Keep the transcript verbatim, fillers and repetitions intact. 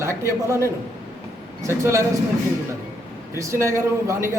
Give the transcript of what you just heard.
Act చెప్పాలా నేను? Sexual harassment కింద ఉన్నది. క్రిస్టినా గారు, వాణి గారు.